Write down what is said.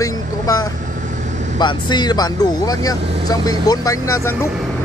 Có ba bản si là bản đủ các bác nhé. Trang bị 4 bánh na răng đúc.